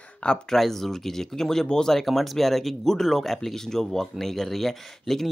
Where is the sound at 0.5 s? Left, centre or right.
Centre.